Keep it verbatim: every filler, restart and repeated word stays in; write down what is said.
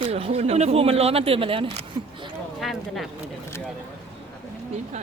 อุณหภูมิมันร้อนมันเตือนมาแล้วเนี่ย ใช่มันจะดับเลยเดี๋ยว นี่ค่ะ